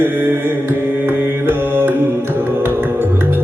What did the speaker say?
নিরন্তর।